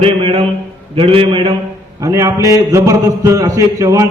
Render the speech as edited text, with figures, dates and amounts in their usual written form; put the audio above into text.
Madam, Gadve madam आणि आपले जबरदस्त असे चव्हाण.